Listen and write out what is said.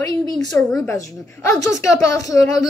What are you being so rude, Bezrin? I just got back here and I